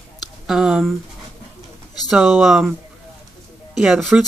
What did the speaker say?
Yeah, the fruits.